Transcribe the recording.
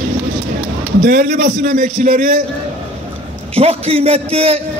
Değerli basın emekçileri, çok kıymetli.